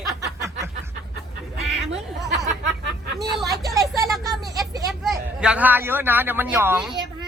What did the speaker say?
มีมอยเจอไรเซอร์แล้วก็มี SPF ด้วย อย่าทาเยอะนะ เดี๋ยวมันหยอง F5.